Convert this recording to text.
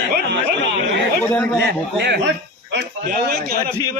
क्या हुआ, क्या रखी?